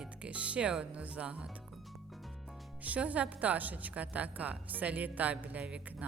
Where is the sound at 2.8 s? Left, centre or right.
Right.